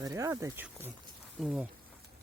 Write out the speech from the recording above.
Зарядочку. О.